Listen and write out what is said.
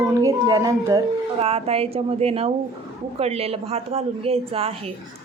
धुवून घेतल्यानंतर बघा आता याच्यामध्ये ना उकडलेलं भात घालून घ्यायचं आहे.